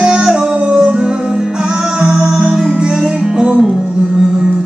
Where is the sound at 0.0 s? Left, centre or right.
Centre.